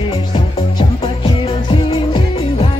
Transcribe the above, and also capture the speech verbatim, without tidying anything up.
Champa kiran.